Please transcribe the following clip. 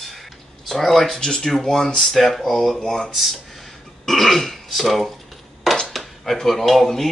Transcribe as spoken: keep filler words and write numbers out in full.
So I like to just do one step all at once. So I put all the meat.